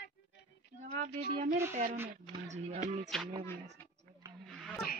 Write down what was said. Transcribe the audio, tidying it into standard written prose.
जवाब दे दिया मेरे पैरों ने। हाँ जी, अब नहीं चलो, अब।